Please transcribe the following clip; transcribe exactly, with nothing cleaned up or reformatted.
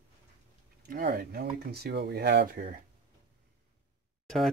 Alright, now we can see what we have here. Touch.